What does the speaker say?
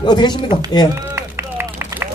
어디 계십니까? 예.